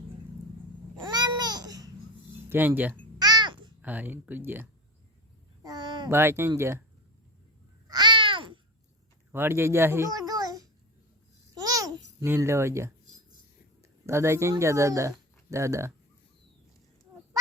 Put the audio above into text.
ક્યાં ગયા? હા, એમ કરી ગયા. બા ક્યાં ગયા? વાડીએ ગયા હે, નીંદ લેવા ગયા. દાદા ક્યાં ગયા? દાદા, દાદા.